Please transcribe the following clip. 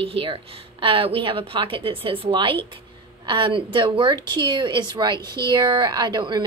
Here. We have a pocket that says like. The WordQ is right here. I don't remember.